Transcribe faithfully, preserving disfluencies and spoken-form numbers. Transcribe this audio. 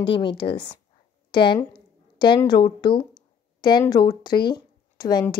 Centimeters. ten, ten root two, ten root three, twenty.